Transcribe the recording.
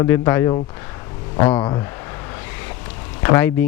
Din tayong riding.